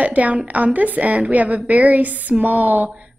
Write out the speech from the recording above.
Down on this end, we have a very small